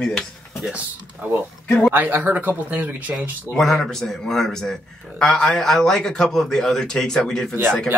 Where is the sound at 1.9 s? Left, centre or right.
Right.